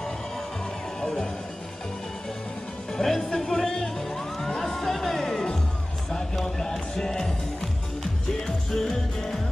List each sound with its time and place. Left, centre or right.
1.0 s music: centre
2.9 s music: centre